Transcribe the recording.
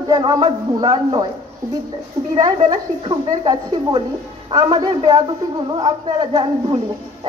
যেন আমার ভুলার নয়। বিদায় বেলা শিক্ষকদের কাছে বলি, আমাদের বেয়াদবিগুলো আপনারা যান ভুলি।